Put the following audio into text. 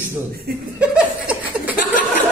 Düşdün.